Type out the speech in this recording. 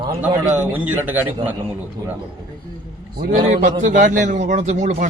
ನಮ್ಮ ಒಂಜಿ ಎರಡು ಗಾಡಿ ಪುನಕ್ಲ ಮೂಲು ಪೂರ. ಊರಲ್ಲಿ 10 ಗಾಡ್ಲೇನು ಕೊಣತು ಮೂಳು.